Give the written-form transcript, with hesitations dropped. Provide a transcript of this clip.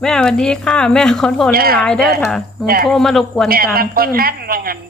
แม่สวัสดีค่ะ แม่ขอโทษหลายๆเด้อค่ะหนูโทรมารบกวน แม่ กลาง รับบ่ คืน ทันว่างั้น